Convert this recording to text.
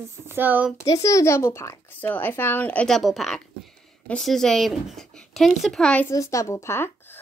So this is a double pack. So I found a double pack. This is a 10 surprises double pack.